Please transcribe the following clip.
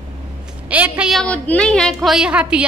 एक ठैया वो नहीं है कोई हाथिया।